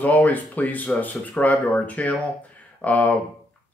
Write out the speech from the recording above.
As always, please subscribe to our channel.